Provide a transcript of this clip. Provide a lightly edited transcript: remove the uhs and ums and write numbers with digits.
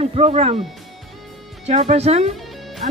Program Chairperson.